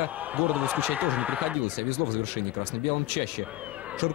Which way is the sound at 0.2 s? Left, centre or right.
Right.